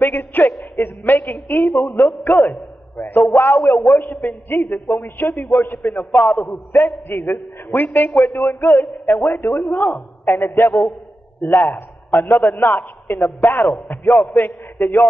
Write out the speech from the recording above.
Biggest trick is making evil look good. Right. So while we're worshiping Jesus, when we should be worshiping the Father who sent Jesus, we think we're doing good and we're doing wrong. And the devil laughs. Another notch in the battle. If y'all think that y'all